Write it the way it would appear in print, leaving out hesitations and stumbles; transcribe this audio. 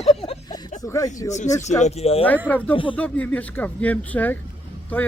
Słuchajcie, on mieszka, Słyszycie, jakie jaja? najprawdopodobniej mieszka w Niemczech. To